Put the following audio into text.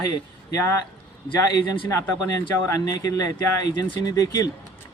आहे. या ज्या एजन्सीने आता पण यांच्यावर अन्याय केलेला आहे, त्या एजन्सीने देखील.